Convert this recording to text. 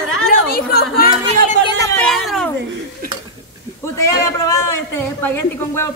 Lo dijo Juan, para que lo entienda Pedro. ¿Usted ya había probado este espagueti con huevo?